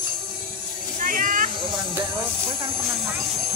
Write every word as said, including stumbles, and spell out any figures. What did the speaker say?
Saya. Kowe kan pernah.